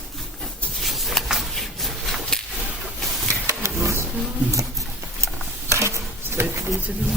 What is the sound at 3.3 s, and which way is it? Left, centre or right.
Wild animals, right.